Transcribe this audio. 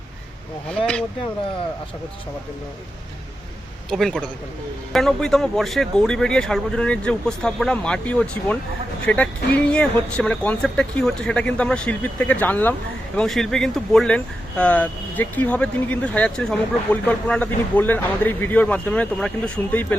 মহালয়ার মধ্যে আমরা আশা করছি সবার জন্য ওপেন করে দেবেন। ৯২তম বর্ষে গৌরীবেড়িয়া সার্বজনীনের যে উপস্থাপনা মাটি ও জীবন, সেটা কী নিয়ে হচ্ছে, মানে কনসেপ্টটা কী হচ্ছে সেটা কিন্তু আমরা শিল্পীর থেকে জানলাম এবং শিল্পী কিন্তু বললেন যে কীভাবে তিনি কিন্তু সাজাচ্ছেন, সমগ্র পরিকল্পনাটা তিনি বললেন আমাদের এই ভিডিওর মাধ্যমে, তোমরা কিন্তু শুনতেই পেলে।